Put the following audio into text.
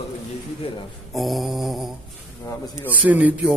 ရေကြီးထည့်တာ ဩ ငါမရှိတော့ စင်နေပြော။